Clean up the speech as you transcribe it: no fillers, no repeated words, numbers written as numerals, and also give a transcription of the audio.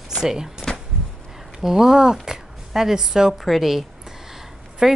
See. Look, that is so pretty. Very